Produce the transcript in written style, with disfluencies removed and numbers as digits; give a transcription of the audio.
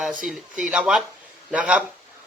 ศิรวัตรนะครับ